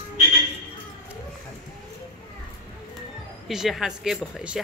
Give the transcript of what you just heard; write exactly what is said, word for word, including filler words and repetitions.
إجي حاسكي بخ إجي.